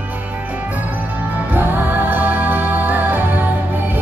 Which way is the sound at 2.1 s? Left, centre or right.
Right.